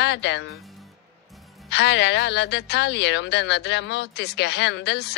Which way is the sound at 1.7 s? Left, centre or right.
Left.